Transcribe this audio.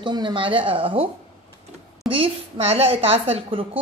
8 معلقه اهو. نضيف معلقه عسل كلوكوز.